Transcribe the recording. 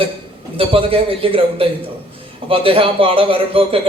ഇന്നിപ്പോൾ അതൊക്കെ വലിയ ഗ്രൗണ്ടായിരുന്നു. അപ്പോൾ അദ്ദേഹം ആ പാട വരുമ്പോഴൊക്കെ.